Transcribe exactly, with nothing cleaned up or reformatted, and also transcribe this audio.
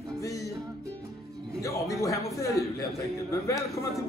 Vi, ja, vi går hem och firar jul helt enkelt. Men välkomna till.